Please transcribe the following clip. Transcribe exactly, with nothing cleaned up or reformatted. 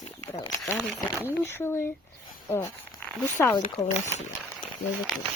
Brawl Stars закінчили. О, русаленька у нас є. Не закінчили.